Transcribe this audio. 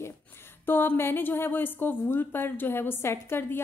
तो अब मैंने जो है वो इसको वूल पर जो है वो सेट कर दिया।